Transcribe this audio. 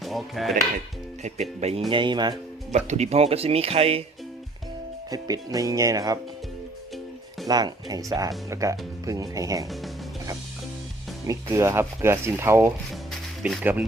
ก็ได้ไข่เป็ดใบใหญ่ๆมา วัตถุดิบเราก็จะมีไข่เป็ดใหญ่ๆนะครับ ล้างให้สะอาดแล้วก็ผึ่งให้แห้งนะครับ มีเกลือครับ เกลือสินเธาว์ เป็นเกลือ